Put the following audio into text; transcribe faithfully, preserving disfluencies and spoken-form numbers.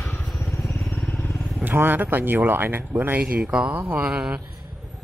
Hoa rất là nhiều loại nè. Bữa nay thì có hoa.